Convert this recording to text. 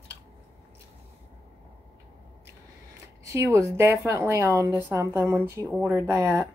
She was definitely on to something when she ordered that.